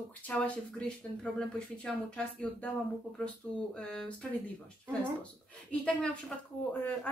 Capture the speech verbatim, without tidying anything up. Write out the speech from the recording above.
Chciała się wgryźć w ten problem, poświęciła mu czas i oddała mu po prostu e, sprawiedliwość w ten Mhm. sposób. I tak miałam w przypadku e,